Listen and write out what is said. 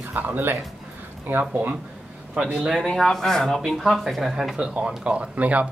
ขาวนั่นแหละ นะครับผมก่อนอื่นเลยนะครับเราปริ้นภาพใส่กระดาษ transfer อ่อนก่อนนะครับ